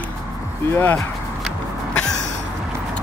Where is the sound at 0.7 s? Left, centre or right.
Left.